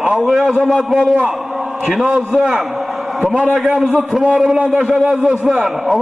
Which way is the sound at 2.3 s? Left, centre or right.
Centre.